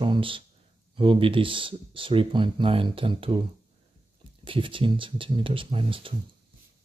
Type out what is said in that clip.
Will be this 3.9 10 to 15 centimeters minus 2.